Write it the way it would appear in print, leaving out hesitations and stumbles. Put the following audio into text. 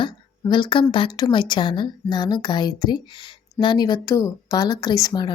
Welcome back to my channel. ನಾನು ಗಾಯತ್ರಿ. ನಾನಿವತ್ತು ಪಾಲಕ್ rice ಮಾಡೋಣ.